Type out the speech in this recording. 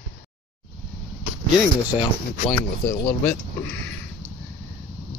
Getting this out and playing with it a little bit.